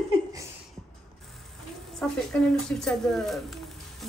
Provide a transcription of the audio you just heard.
صافي كان أنا جبت هاد.